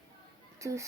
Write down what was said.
చూసి.